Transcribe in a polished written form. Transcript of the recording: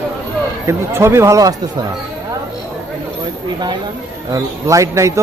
কিন্তু ছবি ভালো আসতেছে না, লাইট নাই তো।